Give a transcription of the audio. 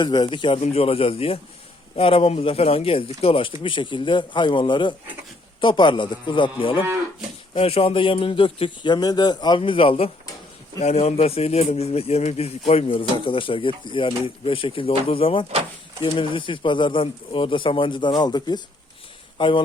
Verdik yardımcı olacağız diye. Arabamızla falan gezdik, dolaştık, bir şekilde hayvanları toparladık. Uzatmayalım. Yani şu anda yemini döktük. Yemini de abimiz aldı. Yani onu da söyleyelim, biz yemi biz koymuyoruz arkadaşlar. Yani bir şekilde olduğu zaman yeminizi siz pazardan, orada samancıdan aldık biz. Hayvan.